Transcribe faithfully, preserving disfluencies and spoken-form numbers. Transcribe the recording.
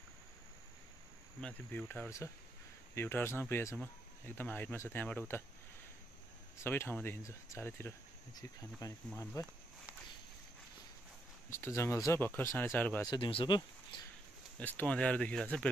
माथि view tower छ, view टावरसम्म पुगेको छु म। एकदम हाइटमा छ, त्यहाँबाट उता सबै ठाउँमा देखिन्छ चारैतिर। चाहिँ खानेपानीको मुहान भयो। यस्तो जङ्गल छ। भर्खर साढे चार भएको छ दिउँसोको, यस्तो अँध्यारो देखिरहेको छ।